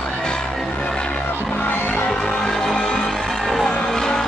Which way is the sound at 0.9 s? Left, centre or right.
Left.